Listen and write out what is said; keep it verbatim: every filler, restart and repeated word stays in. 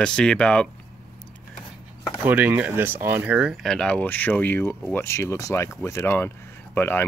Let's see about putting this on her, and I will show you what she looks like with it on. But I'm